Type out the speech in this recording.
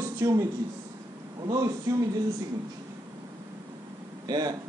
Steal me diz? O no steal me diz o seguinte.